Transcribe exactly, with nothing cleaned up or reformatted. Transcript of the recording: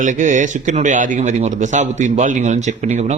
சுக்கிரனுடைய ஆதிக்கம் அதிகம் ஒரு தசாபுத்தியின்பால் நீங்கள் வந்து செக் பண்ணீங்க அப்படின்னா.